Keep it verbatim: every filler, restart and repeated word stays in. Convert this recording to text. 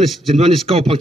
Jinmani skau.